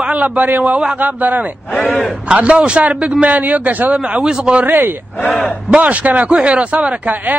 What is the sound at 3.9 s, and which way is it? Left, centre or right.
Speech, right.